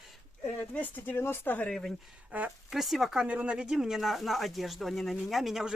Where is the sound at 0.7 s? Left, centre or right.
Left.